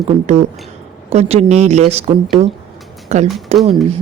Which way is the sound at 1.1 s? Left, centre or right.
Right.